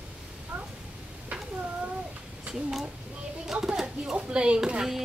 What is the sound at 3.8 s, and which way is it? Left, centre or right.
Speech, right.